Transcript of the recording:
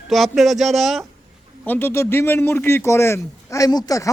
তো আপনারা যারা অন্তত ডিমের মুরগি করেন, এই মুক্তা।